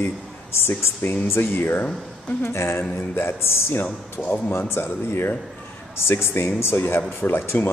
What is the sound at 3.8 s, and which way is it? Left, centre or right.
Speech, left.